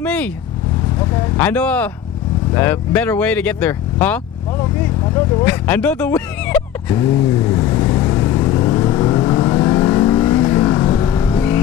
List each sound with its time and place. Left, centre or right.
0.0 s speech: centre
5.4 s speech: centre
7.2 s vehicle: centre